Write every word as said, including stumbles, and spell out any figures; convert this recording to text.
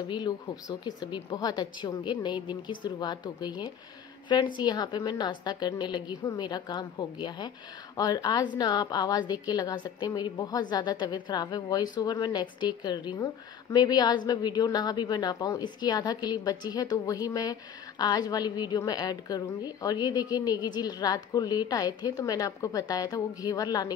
सभी लोग hope so कि सभी बहुत अच्छे होंगे। नए दिन की शुरुआत हो गई है। फ्रेंड्स यहाँ पे मैं नाश्ता करने लगी हूँ, मेरा काम हो गया है। और आज ना आप आवाज़ देख के लगा सकते हैं मेरी बहुत ज़्यादा तबीयत ख़राब है। वॉइस ओवर मैं नेक्स्ट डे कर रही हूँ। मैं भी आज मैं वीडियो ना भी बना पाऊँ, इसकी आधा क्लिप बची है तो वही मैं आज वाली वीडियो में ऐड करूँगी। और ये देखिए नेगी जी रात को लेट आए थे तो मैंने आपको बताया था वो घेवर लाने।